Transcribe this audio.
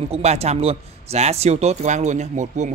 Cũng 300 luôn. Giá siêu tốt cho các bác luôn nhá. Một vuông.